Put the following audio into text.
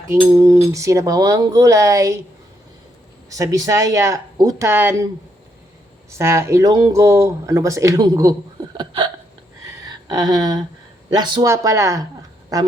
Aking sinabawang gulay. Sa Bisaya, utan. Sa Ilonggo, ano ba sa Ilonggo? Laswa pala. Tama.